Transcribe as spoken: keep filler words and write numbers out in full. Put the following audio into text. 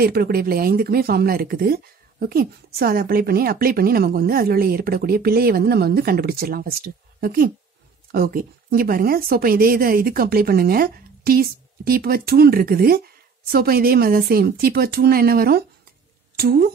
ஏற்படக்கூடிய பிழை ஐந்துக்குமே ஃபார்முலா இருக்குது. ஓகே, ஸோ அதை அப்ளை பண்ணி அப்ளை பண்ணி நமக்கு வந்து அதில் உள்ள ஏற்படக்கூடிய பிழையை வந்து நம்ம வந்து கண்டுபிடிச்சிடலாம் first. Okay okay இங்கே பாருங்க. ஸோ இப்போ இதே இதை இதுக்கு அப்ளை பண்ணுங்க. D D power டூன்னு இருக்குது. ஸோ இப்போ இதே மாதிரி தான் same D power டூனா என்ன வரும்? டூ.